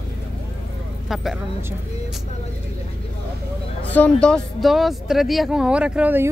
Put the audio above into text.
Está perro mucho. Son dos, 3 días con ahora creo de lluvia.